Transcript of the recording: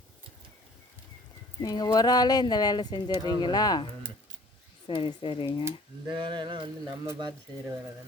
நீங்கள் ஒரு ஆளே இந்த வேலை செஞ்சிடுறீங்களா? ஆமாம். சரி சரிங்க. இந்த வேலையெல்லாம் வந்து நம்ம பார்த்து செய்கிற வேலை தானே.